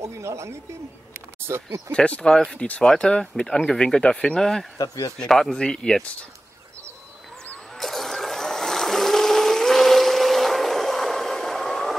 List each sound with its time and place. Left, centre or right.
0.0 s speech: right
1.9 s speech: left
4.4 s speech: centre
7.7 s a sound: centre